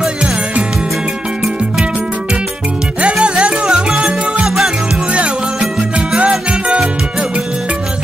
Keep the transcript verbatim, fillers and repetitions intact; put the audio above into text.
Onye. Elele.